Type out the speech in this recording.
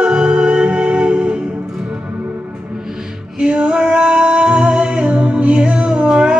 You are I and you are.